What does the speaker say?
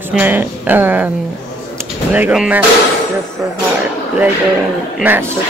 Lego Master for Hire, Lego Master.